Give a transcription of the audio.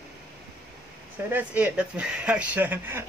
So that's it. That's my reaction.